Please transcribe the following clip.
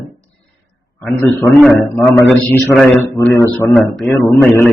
அன்று சொன்ன மாமகரிஷி ஈஸ்வராய குருதேவர் சொன்ன பேர் உண்மைகளை.